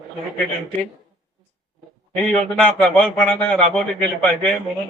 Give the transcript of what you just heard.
सुरू केली होती. ही योजना प्रभावीपणाने राबवली गेली पाहिजे म्हणून.